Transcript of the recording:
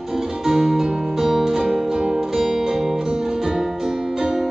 (no speech)